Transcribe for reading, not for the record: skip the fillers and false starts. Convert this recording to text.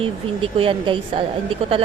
Hindi ko yan guys, hindi ko talaga.